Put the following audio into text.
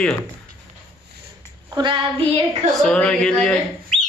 Kurabiye Sonra geliyor.